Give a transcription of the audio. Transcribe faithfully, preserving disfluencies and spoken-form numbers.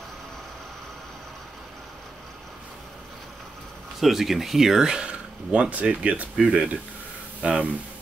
So as you can hear, once it gets booted, um,